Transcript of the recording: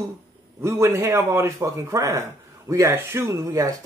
We wouldn't have all this fucking crime. We got shootings, we got